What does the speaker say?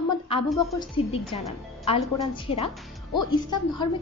আবু বকর সিদ্দিক জানান, আল কোরআন ছেঁড়া ও ইসলাম ধর্মে।